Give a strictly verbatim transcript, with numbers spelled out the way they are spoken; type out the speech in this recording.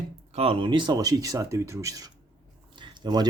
Kanuni savaşı iki saatte bitirmiştir. Ve